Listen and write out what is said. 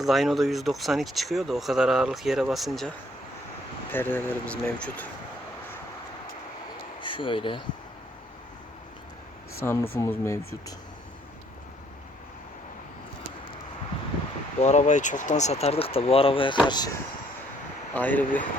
Dyno'da 192 çıkıyor da o kadar ağırlık yere basınca perdelerimiz mevcut. Şöyle sunroofumuz mevcut. Bu arabayı çoktan satardık da bu arabaya karşı ayrı bir.